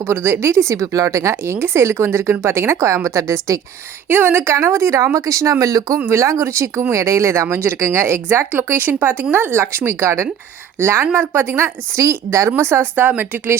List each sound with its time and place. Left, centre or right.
0.0 s speech: right
4.1 s speech: right
4.5 s speech: right
5.1 s speech: right
6.9 s speech: right
7.5 s speech: right
10.8 s speech: right
11.9 s speech: right
13.0 s speech: right